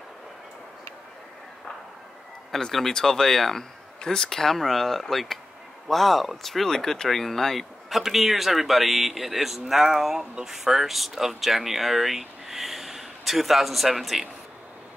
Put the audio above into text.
And it's gonna be 12 a.m. This camera, like, wow, it's really good during the night. Happy New Year's, everybody. It is now the 1st of January, 2017.